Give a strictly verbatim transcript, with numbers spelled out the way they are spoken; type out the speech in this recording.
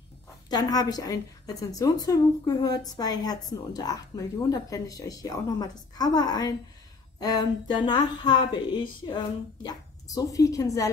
Dann habe ich ein Rezensionshörbuch gehört, Zwei Herzen unter acht Millionen. Da blende ich euch hier auch nochmal das Cover ein. Ähm, danach habe ich ähm, ja, Sophie Kinsella.